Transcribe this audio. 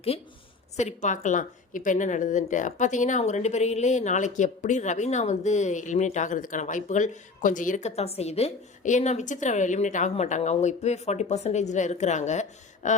சரி பார்க்கலாம் இப்போ என்ன நடந்ததுன்ட்டு. பார்த்தீங்கன்னா அவங்க ரெண்டு பேரையிலே நாளைக்கு எப்படி ரவீனா வந்து எலிமினேட் ஆகிறதுக்கான வாய்ப்புகள் கொஞ்சம் இருக்கத்தான் செய்யுது. ஏன்னா விசித்ரா எலிமினேட் ஆக மாட்டாங்க, அவங்க இப்போவே 40% இருக்கிறாங்க.